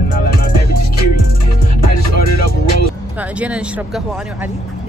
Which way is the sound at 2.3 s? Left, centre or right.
Left.